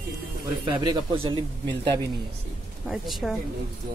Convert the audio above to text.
और फैब्रिक आपको जल्दी मिलता भी नहीं है। अच्छा।